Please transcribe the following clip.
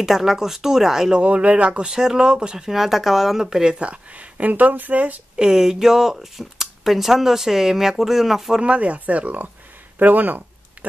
Quitar la costura y luego volver a coserlo, pues al final te acaba dando pereza. Entonces, yo pensando se me ha ocurrido una forma de hacerlo. Pero bueno,